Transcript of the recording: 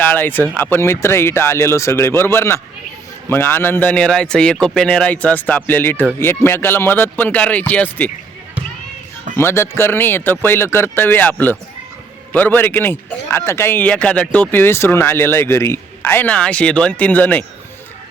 टाळायचं. आपण मित्र इथं आलेलो सगळे, बरोबर ना? मग आनंदाने राहायचं, एकोप्याने राहायचं असतं आपल्याला इथं. एकमेकाला मदत पण करायची असते. मदत करणे हे तर पहिलं कर्तव्य आहे आपलं, बरोबर आहे की नाही? आता काही एखादा टोपी विसरून आलेला आहे घरी, आहे ना, असे दोन तीन जण आहे.